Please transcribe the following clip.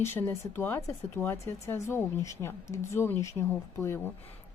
Не ситуація, ситуація ця зовнішня, від зовнішнього впливу.